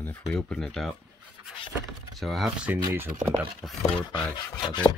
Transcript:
And if we open it up, so I have seen these opened up before by other